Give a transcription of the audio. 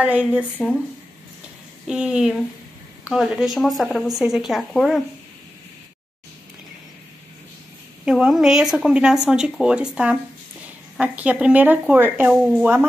Ele assim. E, olha, deixa eu mostrar pra vocês aqui a cor. Eu amei essa combinação de cores, tá? Aqui a primeira cor é o amarelo.